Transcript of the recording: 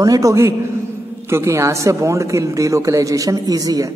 Donate होगी, क्योंकि यहां से बॉन्ड की डीलोकलाइजेशन इजी है।